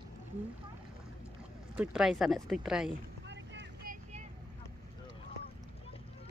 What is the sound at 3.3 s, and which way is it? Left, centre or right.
Boat, right.